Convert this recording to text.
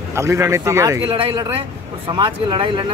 अगली रणनीति क्या रहेगी? समाज की लड़ाई लड़ रहे हैं और समाज की लड़ाई लड़ने।